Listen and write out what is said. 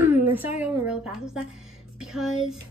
I'm sorry going really fast with that because